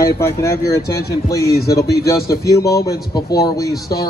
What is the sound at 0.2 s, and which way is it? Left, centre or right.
A man's voice, centre.